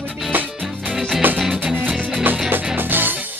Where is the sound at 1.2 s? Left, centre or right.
Right.